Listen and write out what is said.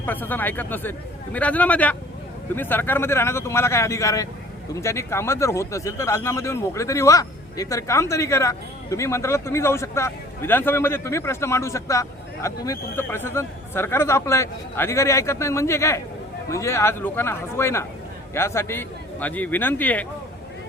प्रशासन ऐकत नसेल, तुम्ही राजीनामा द्या. तुम्ही सरकारमध्ये राहण्याचा तुम्हाला काय अधिकार आहे? तुमच्यानी कामच जर होत नसेल तर राजीनामा देऊन मोकळे तरी व्हा, एकतर काम तरी करा. तुम्ही मंत्रालयात तुम्ही जाऊ शकता, विधानसभेमध्ये तुम्ही प्रश्न मांडू शकता. आज तुम्ही तुमचं प्रशासन सरकारच आपलं आहे, अधिकारी ऐकत नाही म्हणजे काय? म्हणजे आज लोकांना हसवाय ना. यासाठी माझी विनंती आहे.